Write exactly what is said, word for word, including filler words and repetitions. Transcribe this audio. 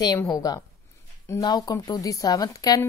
Same होगा। Now come to the seventh, can.